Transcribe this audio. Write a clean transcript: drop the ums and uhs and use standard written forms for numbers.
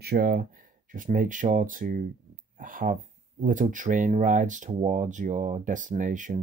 Just make sure to have little train rides towards your destination.